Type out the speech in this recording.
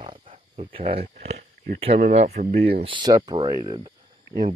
Okay? You're coming out from being separated in